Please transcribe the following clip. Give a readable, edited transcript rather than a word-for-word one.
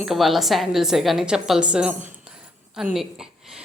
ఇంకా వాళ్ళ శాండిల్సే కానీ చెప్పల్స్ అన్నీ.